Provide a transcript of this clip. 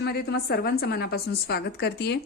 मध्ये तुम्हा सर्वांचं मनापासून स्वागत करते.